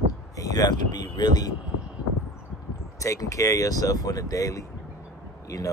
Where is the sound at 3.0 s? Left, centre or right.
Left.